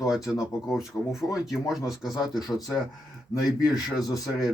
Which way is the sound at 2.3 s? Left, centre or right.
Left.